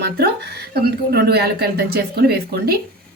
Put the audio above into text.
మాత్రం 2 యాలక్కాయలు దంచేసుకొని వేసుకోండి.